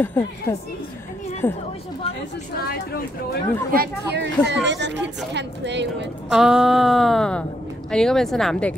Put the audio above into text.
Es ist leider und And here the little kids can play with. อ๋อ อันนี้ก็เป็นสนามเด็ก